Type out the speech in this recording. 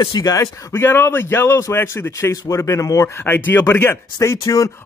You guys, we got all the yellows. Well, actually, the chase would have been a more ideal. But again, stay tuned.